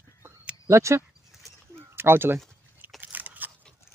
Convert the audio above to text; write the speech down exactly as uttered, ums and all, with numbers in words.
लक्ष्य आओ चले।